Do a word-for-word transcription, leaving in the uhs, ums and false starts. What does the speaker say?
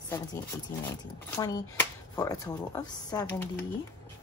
seventeen, eighteen, nineteen, twenty, for a total of seventy.